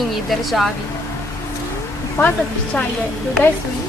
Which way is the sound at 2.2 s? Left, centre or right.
Left.